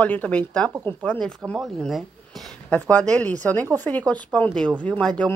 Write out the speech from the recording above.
Molinho também tampa com pano, ele fica molinho, né? Vai ficar uma delícia. Eu nem conferi quantos pão deu, viu? Mas deu.